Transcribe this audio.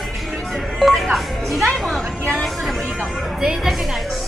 なんか苦いものが嫌いな人でもいいかも。贅沢が。